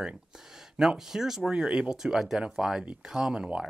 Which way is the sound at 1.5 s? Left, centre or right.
Right.